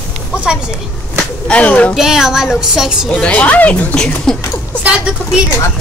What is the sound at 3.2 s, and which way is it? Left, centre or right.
Speech, centre.